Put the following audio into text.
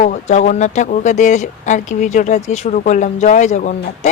জগন্নাথ ঠাকুরকে দিয়ে আর কি ভিডিওটা আজকে শুরু করলাম। জয় জগন্নাথ।